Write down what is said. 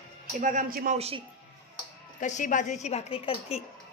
हे बघा आमची मावशी कशी बाजरीची भाकरी करते.